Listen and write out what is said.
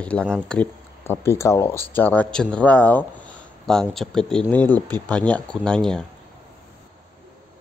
Kehilangan grip. Tapi kalau secara general, tang jepit ini lebih banyak gunanya.